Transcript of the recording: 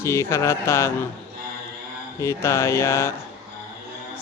ทีฆรัตตัง หิตายะ